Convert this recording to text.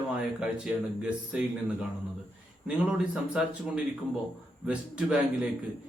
കാഴ്ചയാണ് ഗസയിൽ നിന്ന് കാണുന്നത്. നിങ്ങളോട് സംസാരിച്ചു കൊണ്ടിരിക്കുമ്പോൾ വെസ്റ്റ് ബാങ്കിലേക്ക്